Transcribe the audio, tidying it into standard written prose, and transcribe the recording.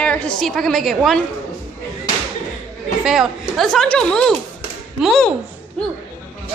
To see if I can make it. One. Failed. Alessandro, move. Move. Move.